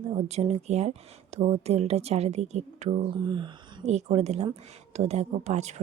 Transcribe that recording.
ওর জন্য কি আর, তো তেলটা চারিদিকে একটু করে দিলাম। তো দেখো 5।